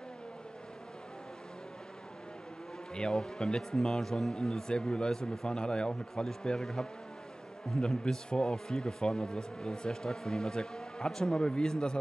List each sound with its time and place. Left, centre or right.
2.9 s speech: centre